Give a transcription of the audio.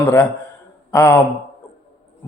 ಅಂದ್ರೆ.